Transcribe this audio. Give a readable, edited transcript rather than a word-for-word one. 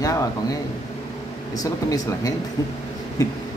Con ella. Eso es lo que me dice la gente.